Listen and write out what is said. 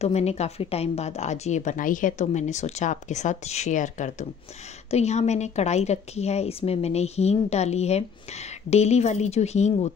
तो मैंने काफ़ी टाइम बाद आज ये बनाई है, तो मैंने सोचा आपके साथ शेयर कर दूं। तो यहाँ मैंने कढ़ाई रखी है, इसमें मैंने हींग डाली है। डेली वाली जो हींग होती